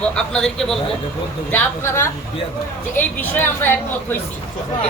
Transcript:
আপনাদেরকে বলবো যে আপনারা যে এই বিষয়ে আমরা একমত হয়েছি।